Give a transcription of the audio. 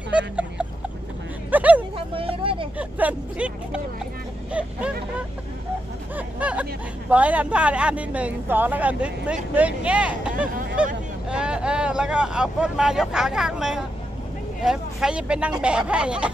ทำมือด้วยดิ เส้นพริก บอกให้ทำท่าในอันที่หนึ่งสองแล้วก็ดึกดึกดึกเงี้ย เออแล้วก็เอาก้นมายกขาข้างหนึ่ง ใครจะเป็นนางแบบให้